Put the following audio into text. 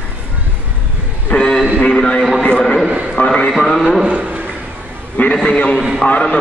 Thiru we. Vinayagamoorthy அவர்கள். அவர்களை தொடர்ந்து வீரசிங்கம் ஆரம்ப.